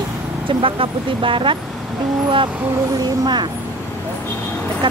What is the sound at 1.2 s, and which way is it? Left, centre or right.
Speech, right.